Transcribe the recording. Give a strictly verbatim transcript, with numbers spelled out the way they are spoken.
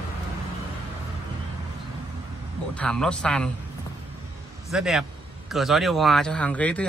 Bộ thảm lót sàn rất đẹp, cửa gió điều hòa cho hàng ghế thứ.